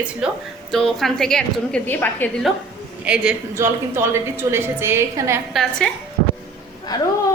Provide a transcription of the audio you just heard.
ছিল, তো ওখান থেকে একজনকে দিয়ে পাঠিয়ে দিল। এই যে জল কিন্তু অলরেডি চলে এসেছে, এখানে একটা আছে, আরও।